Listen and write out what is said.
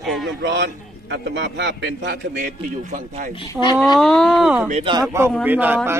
โป่งน้ำร้อนอาตมาภาพเป็นพระเขมรที่อยู่ฝั่งไทย อ๋อ เขมรได้ วัดโป่งน้ำร้อน